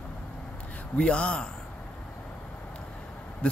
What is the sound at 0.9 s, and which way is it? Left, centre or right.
Speech, centre.